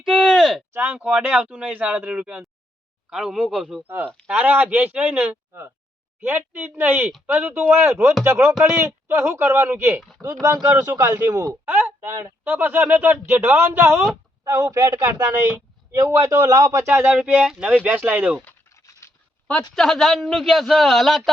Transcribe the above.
કે ચાંગ ખોડે આવતું નહીં 37 રૂપિયા. કાળું, હું કઉ છું, તારે આ ભેંસ રહી ને ફેટતી જ નહીં, પછી તું હોય રોજ ઝઘડો કરી તો શું કરવાનું કે? દૂધ બંધ કરું છું કાલથી હું. હે? તાણ. તો પછી અમે તો જેઢવાળામાં જાહું. તો હું ફેટ કાઢતા નહીં. એવું હોય તો લાવો 50,000 રૂપિયા, નવી ભેંસ લાવી દઉં. 50,000 નું કે છે હલા.